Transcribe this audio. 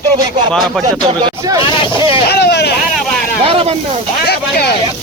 1275 रुपये. 1200, 12, 12, 12 50.